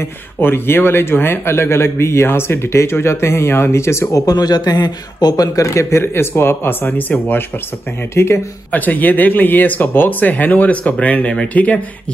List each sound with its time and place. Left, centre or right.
0.4 s speech: left
4.3 s speech: left
5.3 s speech: left
8.1 s speech: left
8.7 s speech: left